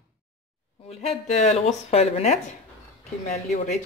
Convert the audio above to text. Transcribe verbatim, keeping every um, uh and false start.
ولهاد الوصفة البنات كما اللي وريت.